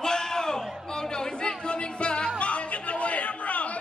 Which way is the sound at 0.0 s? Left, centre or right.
Centre.